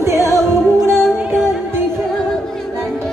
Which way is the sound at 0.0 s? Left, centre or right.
Right.